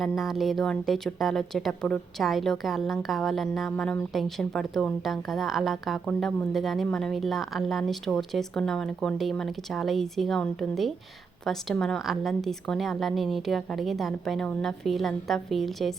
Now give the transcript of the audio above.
లేదు అంటే చుట్టాలు వచ్చేటప్పుడు చాయ్లోకి అల్లం కావాలన్నా మనం టెన్షన్ పడుతూ ఉంటాం కదా. అలా కాకుండా ముందుగానే మనం ఇలా అల్లాన్ని స్టోర్ చేసుకున్నాం అనుకోండి, మనకి చాలా ఈజీగా ఉంటుంది. ఫస్ట్ మనం అల్లం తీసుకొని అల్లాన్ని నీట్గా కడిగి దానిపైన ఉన్న ఫీల్ అంతా ఫీల్ చేసి.